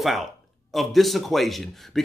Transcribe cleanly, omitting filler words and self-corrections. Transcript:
Out of this equation.